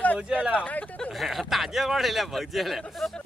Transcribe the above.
没见了，大街馆里来没见了。